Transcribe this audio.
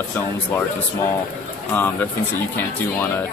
Films, large and small. There are things that you can't do on a